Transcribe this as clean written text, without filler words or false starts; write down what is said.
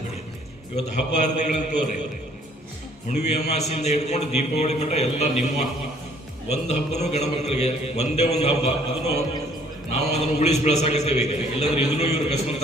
ಇವತ್ತು ಹಬ್ಬ ಹರಿದಿನಗಳಂತ ತೋರಿ, ಹುಣ್ಣಿಮೆ ಅಮಾವಾಸ್ಯೆಯಿಂದ ಹಿಡ್ಕೊಂಡು ದೀಪಾವಳಿ ಮಟ್ಟ ಎಲ್ಲ ನಿಮ್ಮ ಒಂದು ಹಬ್ಬನೂ ಗಣಮಕ್ಕಳಿಗೆ ಒಂದೇ ಒಂದು ಹಬ್ಬ. ಅದನ್ನು ನಾವು ಅದನ್ನು ಉಳಿಸಿ ಬೆಳೆಸಾಕತ್ತೀವಿ ಈಗ. ಇಲ್ಲಾಂದ್ರೆ ಇದನ್ನು ಇವ್ರು ಕಸ್ಕೊಂತ.